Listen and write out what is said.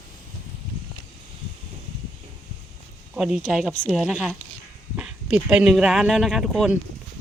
ก็ดีใจกับเสือนะคะ ปิดไปหนึ่งร้านแล้วนะคะทุกคน